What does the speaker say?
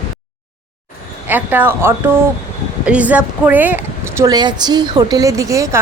একটা auto reserve করে চলে যাচ্ছি হোটেলের দিকে।